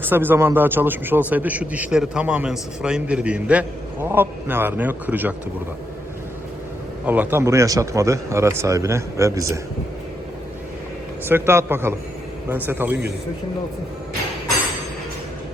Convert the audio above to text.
Kısa bir zaman daha çalışmış olsaydı şu dişleri tamamen sıfıra indirdiğinde hop ne var ne yok kıracaktı burada. Allah'tan bunu yaşatmadı araç sahibine ve bize. Sök dağıt bakalım. Ben set alayım geleyim. Sökün dağıtın.